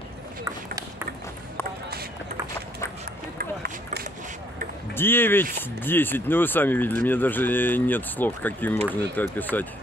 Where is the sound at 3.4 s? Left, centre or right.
Right.